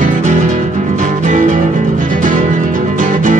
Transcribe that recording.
(no speech)